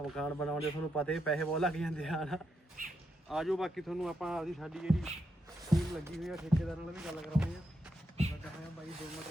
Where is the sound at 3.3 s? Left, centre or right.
Centre.